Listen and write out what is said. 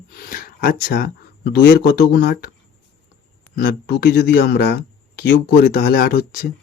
আচ্ছা, 2-এর কত গুণ 8? না, 2কে যদি আমরা কিউব করি তাহলে 8 হচ্ছে।